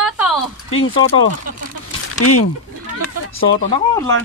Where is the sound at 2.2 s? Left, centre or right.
Left.